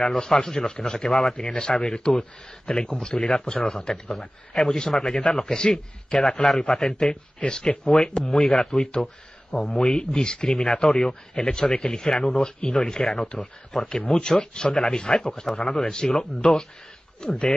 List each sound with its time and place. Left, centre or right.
0.2 s a man's voice: centre
0.8 s a man's voice: centre
1.3 s a man's voice: left
4.6 s a man's voice: centre
6.9 s a man's voice: left